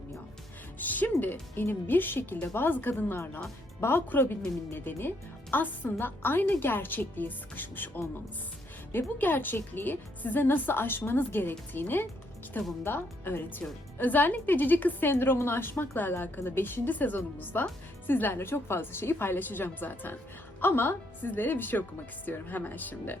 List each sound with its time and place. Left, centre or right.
0.8 s a woman's voice: left
1.2 s a woman's voice: left
3.8 s a woman's voice: left
15.7 s a woman's voice: left